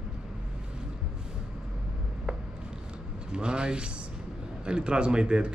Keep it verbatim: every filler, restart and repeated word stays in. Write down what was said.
Que mais? Aí ele traz uma ideia do